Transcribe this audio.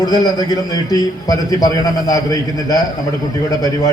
കൂടുതൽ എന്തെങ്കിലും നീട്ടി പരത്തി പറയണമെന്ന് ആഗ്രഹിക്കുന്നില്ല. നമ്മുടെ കുട്ടികളുടെ പരിപാടി.